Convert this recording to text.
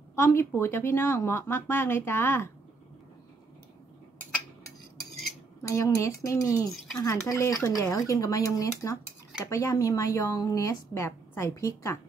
อ่อมอีปูจ้ะพี่น้องเหมาะมากๆเลยจ้า มายองเนสไม่มีอาหารทะเลส่วนใหญ่เขากินกับมายองเนสเนาะแต่ป้าย่ามีมายองเนสแบบใส่พริกอะ